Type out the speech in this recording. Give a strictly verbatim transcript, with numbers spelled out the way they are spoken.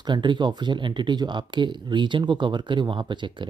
Country के official entity जो आपके रीजन को कवर करे वहाँ पर चेक करें।